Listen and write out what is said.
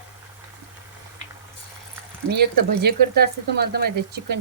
मी एक तर भजे करत असते, तुम्हाला तर माहिती आहे चिकन.